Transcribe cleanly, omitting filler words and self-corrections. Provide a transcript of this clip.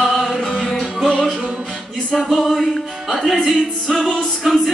Старую кожу не собой отразится в узком.